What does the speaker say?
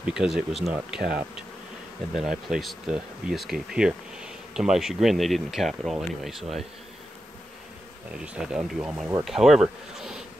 Because it was not capped, and then I placed the BeeEscape here. To my chagrin, they didn't cap at all anyway, so I just had to undo all my work. However,